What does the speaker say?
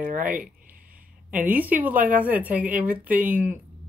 Right? And these people, like I said, take everything.